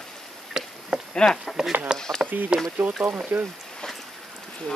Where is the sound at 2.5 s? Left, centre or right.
Centre.